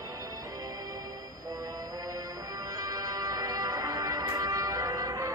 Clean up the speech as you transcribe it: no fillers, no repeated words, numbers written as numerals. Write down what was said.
(no speech)